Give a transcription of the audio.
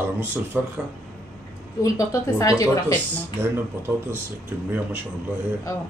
على نص الفرخه. والبطاطس عادي براحتنا، لأن البطاطس الكمية ما شاء الله إيه.